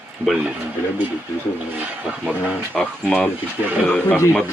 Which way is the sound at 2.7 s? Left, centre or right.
Centre.